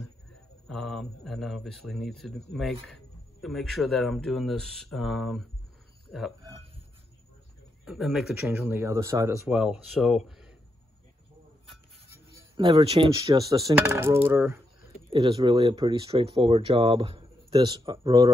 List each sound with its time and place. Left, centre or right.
0.7 s speech: centre
7.8 s speech: centre
12.5 s speech: centre
15.0 s speech: centre